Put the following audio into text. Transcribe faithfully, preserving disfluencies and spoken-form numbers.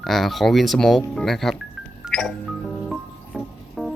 อ่าของ Vinsmoke นะครับ